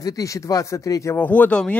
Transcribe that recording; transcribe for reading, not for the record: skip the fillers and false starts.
2023 года у меня.